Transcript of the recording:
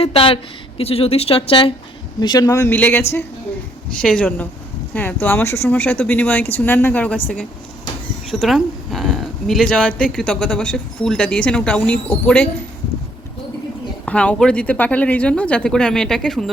তার কিছু জ্যোতিষ চর্চায় ভীষণভাবে মিলে গেছে সেই জন্য। হ্যাঁ, তো আমার শ্বশুরমশাই তো বিনিময়ে কিছু নেন না কারো কাছ থেকে, সুতরাং মিলে যাওয়াতে কৃতজ্ঞতা বসে ফুলটা দিয়েছেন। ওটা উনি ওপরে, হ্যাঁ ওপরে দিতে পাঠালেন এই জন্য, যাতে করে আমি এটাকে সুন্দর।